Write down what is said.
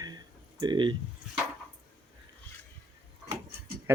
เฮ้ย